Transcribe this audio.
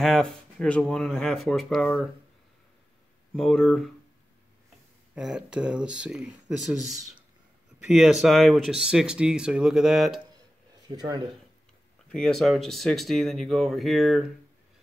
Here's a 1.5 horsepower motor at, let's see, this is PSI, which is 60. So you look at that. If you're trying to PSI, which is 60, then you go over here.